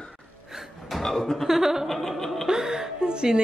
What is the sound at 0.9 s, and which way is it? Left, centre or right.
Chuckle, centre.